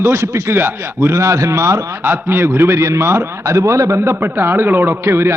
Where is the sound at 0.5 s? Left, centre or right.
Right.